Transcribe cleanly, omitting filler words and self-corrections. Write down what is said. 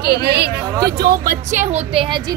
के लिए कि जो बच्चे होते हैं जिन।